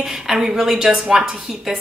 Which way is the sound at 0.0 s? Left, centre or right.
Centre.